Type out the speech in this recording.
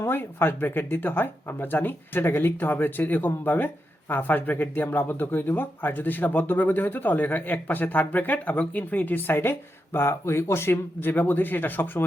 First bracket দিতে হয়, আমরা জানি। সেটাকে লিখতে হবে হচ্ছে এরকমভাবে, ফার্স্ট ব্র্যাকেট দিয়ে আমরা আবদ্ধ করে দিব। আর যদি সেটা বদ্ধ ব্যবধি হতো তাহলে এক পাশে থার্ড ব্র্যাকেট এবং ইনফিনিটির সাইডে বা ওই অসীম যে ব্যবধি সেটা সবসময়।